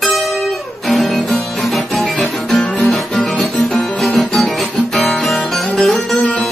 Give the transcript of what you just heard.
(no speech)